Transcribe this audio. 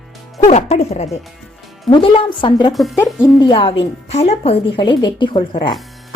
கூறப்படுகிறது. முதலாம் சந்திரகுப்தர் இந்தியாவின் பல பகுதிகளை வெற்றி கொள்கிறார்.